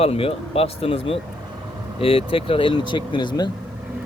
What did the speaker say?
Kalmıyor. Bastınız mı tekrar elini çektiniz mi?